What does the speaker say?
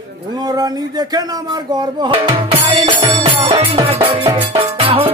কোন রানী দেখেন আমার গর্ব।